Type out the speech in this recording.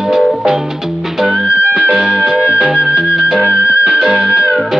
(no speech)